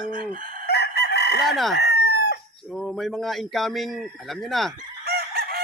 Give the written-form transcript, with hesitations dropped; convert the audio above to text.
Wala na. So may mga incoming, alam niyo na.